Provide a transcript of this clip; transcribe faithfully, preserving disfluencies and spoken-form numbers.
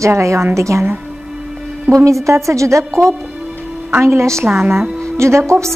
Jarayon degani. Bu meditatsiya juda ko'p anglashlarni, juda ko'p.